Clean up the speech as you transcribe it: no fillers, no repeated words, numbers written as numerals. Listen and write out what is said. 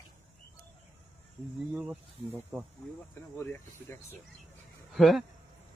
হ্যাঁ।